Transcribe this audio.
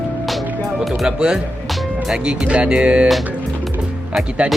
Fotografer. Lagi kita ada.